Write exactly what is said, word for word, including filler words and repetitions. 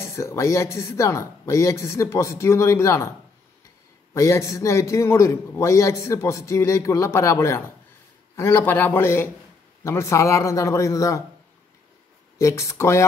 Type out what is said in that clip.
Y axis ഇതാണ്. Y ആക്സിസിന് positive എന്ന് പറയുമ്പോൾ ഇതാണ്. Y axis negative ഇങ്ങോട്ട് വരും. വൈ ആക്സിസിന് പോസിറ്റീവിലേക്കുള്ള പരാബോളയാണ്. അങ്ങനെയുള്ള പരാബോളയെ നമ്മൾ സാധാരണ എന്താണ് പറയുന്നത്? X square.